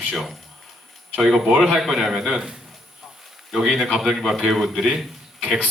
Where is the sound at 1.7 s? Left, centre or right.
Centre.